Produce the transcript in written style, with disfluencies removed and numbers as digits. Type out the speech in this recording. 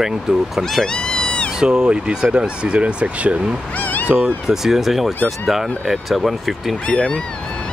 Strength to contract. So he decided on cesarean section. So the cesarean section was just done at 1:15 p.m.